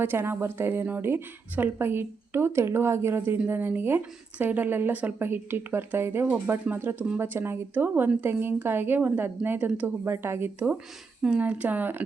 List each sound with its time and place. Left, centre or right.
0.0 s a woman's voice: right
3.2 s a woman's voice: right
11.3 s speech: right